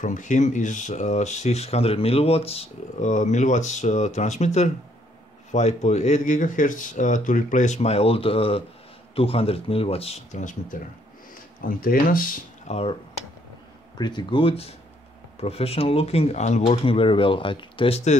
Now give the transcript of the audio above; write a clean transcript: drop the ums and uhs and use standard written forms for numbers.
From him is 600 milliwatts transmitter, 5.8 gigahertz, to replace my old 200 milliwatts transmitter. Antennas are pretty good, professional looking and working very well. I tested.